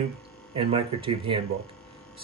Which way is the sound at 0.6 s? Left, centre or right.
Centre.